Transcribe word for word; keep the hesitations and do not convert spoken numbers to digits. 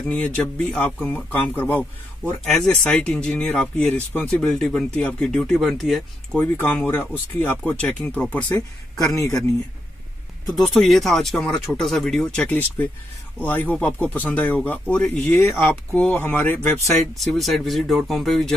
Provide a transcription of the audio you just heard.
करनी है जब भी आप काम करवाओ। और as a site engineer आपकी ये रिस्पॉन्सिबिलिटी बनती है, आपकी ड्यूटी बनती है, कोई भी काम हो रहा है उसकी आपको चेकिंग प्रॉपर से करनी ही करनी है। तो दोस्तों ये था आज का हमारा छोटा सा वीडियो चेकलिस्ट पे, I hope आपको पसंद आया होगा। और ये आपको हमारे website civil site visit dot com पे भी।